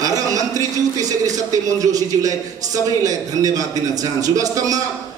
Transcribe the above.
र मन्त्रीज्यू, त्यसै गरी सत्यमोहन जोशीज्यूलाई सबैलाई धन्यवाद दिन चाहन्छु। वास्तवमा।